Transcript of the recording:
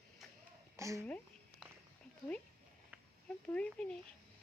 เฮ้ย ป้าปุ๋ย ป้าปุ๋ยไปไหน